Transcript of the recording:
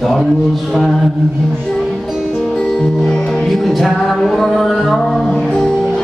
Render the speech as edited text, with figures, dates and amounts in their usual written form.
Thought he was fine. You can tie one on.